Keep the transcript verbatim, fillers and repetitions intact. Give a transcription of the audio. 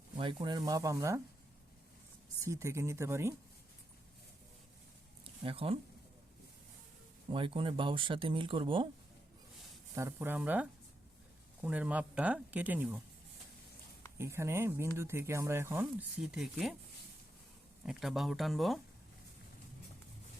Y কোণের মাপ আমরা সি থেকে নিতে পারি। এখন ওয়াই কোণের বাহুর সাথে মিল করব, তারপরে আমরা কোণের মাপটা কেটে নিব। এখানে বিন্দু থেকে আমরা এখন সি থেকে একটা বাহু টানবো।